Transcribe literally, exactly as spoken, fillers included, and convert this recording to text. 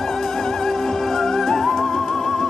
(no speech)